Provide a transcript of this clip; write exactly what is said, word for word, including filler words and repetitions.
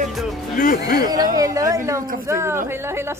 Hello, hello, Ilonggo. Hello, hello.